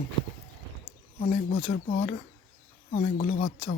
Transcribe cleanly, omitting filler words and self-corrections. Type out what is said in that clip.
অনেক বছর পর অনেকগুলো বাচ্চা।